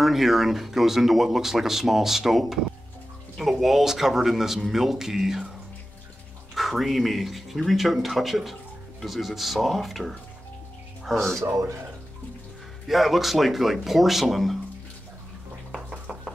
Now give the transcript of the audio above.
Here and goes into what looks like a small stope. The wall's covered in this milky, creamy. Can you reach out and touch it? Is it soft or hard? Solid. Yeah, it looks like porcelain.